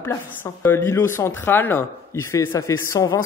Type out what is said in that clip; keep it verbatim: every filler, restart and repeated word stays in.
Place. Euh, l'îlot central, il fait, ça fait cent vingt.